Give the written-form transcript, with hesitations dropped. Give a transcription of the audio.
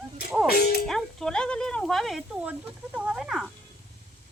ও এরকম চলে গেলে এরকম হবে, একটু অদ্ভুত খেতে হবে না।